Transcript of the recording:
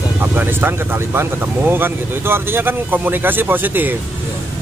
Afghanistan ke Taliban ketemu kan gitu. Itu artinya kan komunikasi positif.